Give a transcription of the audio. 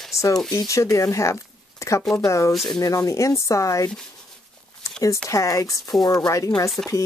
So each of them have a couple of those, and then on the inside is tags for writing recipes.